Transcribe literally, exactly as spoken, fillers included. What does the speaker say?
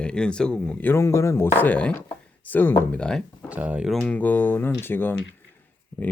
이런 썩은 거, 이런 거는 못 써요. 썩은 겁니다. 자, 이런 거는 지금.